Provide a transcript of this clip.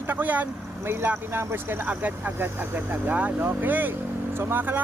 Ko yan, may lucky numbers ka na agad, agad, agad, agad. Okay. So mga